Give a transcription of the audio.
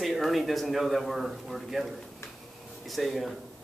Say Ernie doesn't know that we're together. You say,